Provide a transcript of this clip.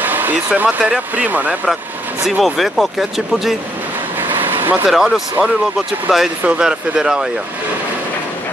Isso é matéria-prima, né? Para desenvolver qualquer tipo de material. Olha o logotipo da Rede Ferroviária Federal aí, ó.